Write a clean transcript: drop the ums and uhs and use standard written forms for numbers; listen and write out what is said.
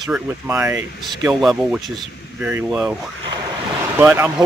With my skill level, which is very low, but I'm